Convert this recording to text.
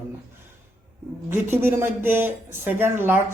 না। পৃথিবীর মধ্যে সেকেন্ড লার্জেস্ট।